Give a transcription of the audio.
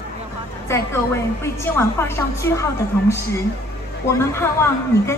在各位为今晚画上句号的同时，我们盼望你跟。